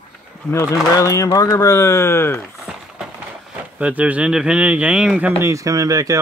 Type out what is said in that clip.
Milton Bradley and Parker Brothers. But there's independent game companies coming back out.